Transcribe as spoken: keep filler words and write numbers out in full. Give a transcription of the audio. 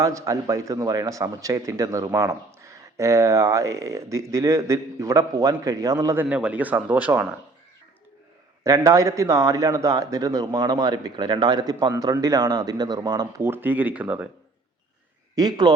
അൽ ബൈത്ത് എന്ന് പറയുന്ന സമുച്ചയത്തിന്റെ നിർമ്മാണം. ഇതിൽ ഇവിടെ പോകാൻ കഴിയുക എന്നുള്ളത് തന്നെ വലിയ സന്തോഷമാണ്. രണ്ടായിരത്തി നാലിലാണ് ഇതിന്റെ നിർമ്മാണം ആരംഭിക്കുന്നത്. രണ്ടായിരത്തി പന്ത്രണ്ടിലാണ് അതിന്റെ നിർമ്മാണം പൂർത്തീകരിക്കുന്നത്. ഈ ക്ലോ.